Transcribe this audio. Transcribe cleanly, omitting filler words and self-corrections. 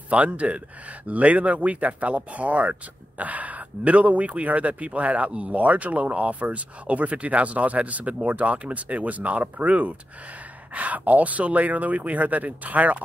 Funded. Later in the week, that fell apart. Middle of the week, we heard that people had larger loan offers, over $50,000, had to submit more documents. It was not approved. Also later in the week, we heard that entire